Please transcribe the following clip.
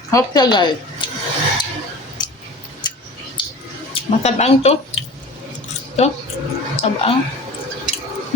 Hopya, guys. Matabang to. To. Tabang.